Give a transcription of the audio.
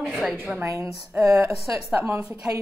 Age remains asserts that mummification